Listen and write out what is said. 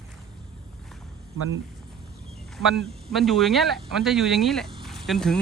มันอยู่อย่างเงี้ยแหละ มันจะอยู่อย่างนี้แหละ จนถึง